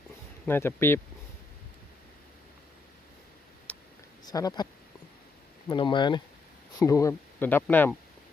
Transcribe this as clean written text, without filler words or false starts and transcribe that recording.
น่าจะปีบ สารพัด มันเอามานี่ ดูครับระดับน้ำ